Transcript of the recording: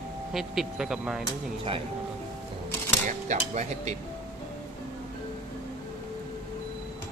ให้ติดไปกับไม้ด้วยอย่างนี้ ใช่ ไหมครับ อย่างเงี้ยจับไว้ให้ติด